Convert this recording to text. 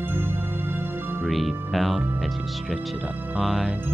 Breathe out as you stretch it up high.